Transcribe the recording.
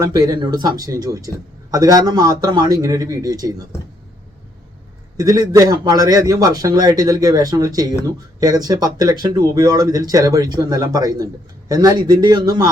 പേര് എന്നോട് സംശയം ചോദിച്ചിരുന്നു. അത് കാരണം മാത്രമാണ് ഇങ്ങനെ ഒരു വീഡിയോ ചെയ്യുന്നത്. ഇതിൽ ഇദ്ദേഹം വളരെയധികം വർഷങ്ങളായിട്ട് ഇതിൽ ഗവേഷണങ്ങൾ ചെയ്യുന്നു. ഏകദേശം 10 ലക്ഷം രൂപയോളം ഇതിൽ ചെലവഴിച്ചു എന്നെല്ലാം പറയുന്നുണ്ട്. എന്നാൽ ഇതിന്റെയൊന്നും